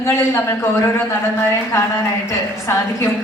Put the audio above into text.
നമ്മൾക്ക് ഓരോരോ നടന്മാരെയും കാണാനായിട്ട് സാധിക്കും.